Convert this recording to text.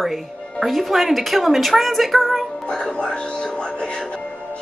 Are you planning to kill him in transit, girl? Michael Myers is still my patient.